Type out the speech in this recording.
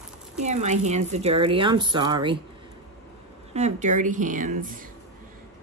Yeah, my hands are dirty. I'm sorry. I have dirty hands.